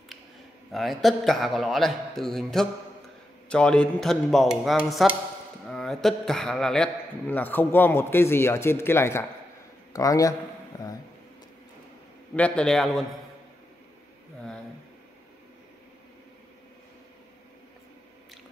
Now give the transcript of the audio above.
Đấy, tất cả của nó đây, từ hình thức cho đến thân bầu gang sắt. Đấy, tất cả là led, là không có một cái gì ở trên cái này cả các bác nhé. Đấy. Led đe luôn. Đấy.